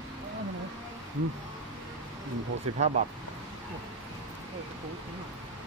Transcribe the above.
65 บาท.